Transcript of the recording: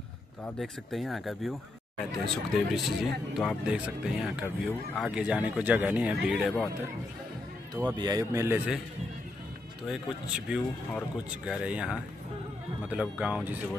तो आप देख सकते हैं यहाँ का व्यू, कहते हैं सुखदेव ऋषि जी। तो आप देख सकते हैं यहाँ का व्यू, आगे जाने को जगह नहीं है, भीड़ है बहुत। तो अभी आए मेले से, तो ये कुछ व्यू और कुछ घर है यहाँ, मतलब गांव जिसे बोल।